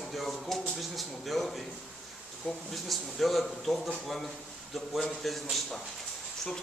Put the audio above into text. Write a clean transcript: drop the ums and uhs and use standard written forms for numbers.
Доколко бизнес модела ви, доколко бизнес модела е готов да поеме тези неща. Защото